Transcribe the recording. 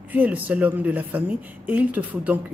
Tu es le seul homme de la famille et il te faut donc